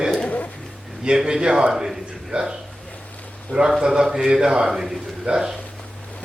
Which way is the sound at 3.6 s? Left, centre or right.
Centre.